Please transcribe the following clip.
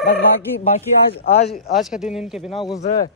बस बाकी आज का दिन इनके बिना गुजरा है।